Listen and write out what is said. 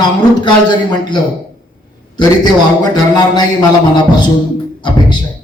अमृतकाळ जरी म्हटलं तरी ते वावगं ठरणार नाही, मला मनापासून अपेक्षा आहे.